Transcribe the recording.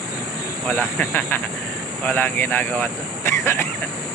Wala. Walang ginagawa to.